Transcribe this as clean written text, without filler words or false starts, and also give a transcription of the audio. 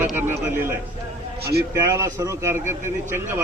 करण्यात आलेला आहे आणि त्यावेळेला सर्व कार्यकर्त्यांनी चंग.